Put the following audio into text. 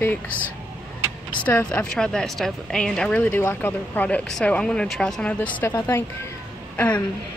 Fix stuff. I've tried that stuff and I really do like all their products, so I'm going to try some of this stuff, I think.